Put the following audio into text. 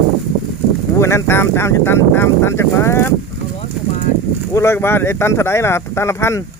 อู้ อันนั้นตามจะตัน ตามตันจักบาท เอา 100 กว่าบาท อู้ 100 กว่าบาท ไอ้ตันเท่าใดล่ะ ตันละพัน